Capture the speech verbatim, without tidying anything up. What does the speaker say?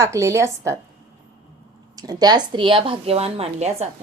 टाकलेले असतात. त्या स्त्रिया भाग्यवान मानल्या जातात.